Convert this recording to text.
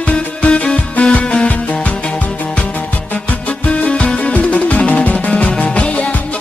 태양.